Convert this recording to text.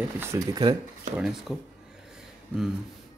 पीछे से दिख रहा है, छोड़ें इसको।